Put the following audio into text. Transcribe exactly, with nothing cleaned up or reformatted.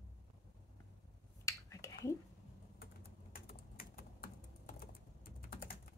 Okay.